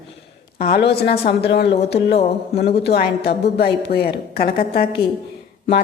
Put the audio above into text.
ఆలోచన సముద్రం లోతుల్లో మునుగుతూ ఆయన తబ్బిబ్బు అయిపోయారు. కలకత్తాకి మా